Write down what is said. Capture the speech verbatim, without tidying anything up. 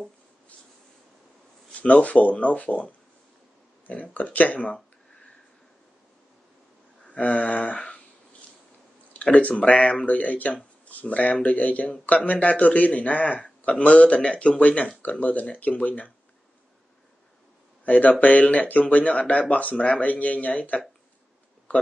No phone, no phone គាត់ចេះមកអឺដូចសម្រាមដូចអីចឹងសម្រាមដូចអីចឹងគាត់មានដែលទៅរៀនឯណាគាត់មើលតែអ្នកជុំវិញហ្នឹងគាត់មើលតែអ្នកជុំវិញហ្នឹងហើយដល់ពេលអ្នកជុំវិញហ្នឹងអត់ដែលបោះសម្រាមអីញ៉ៃញ៉ៃតែ។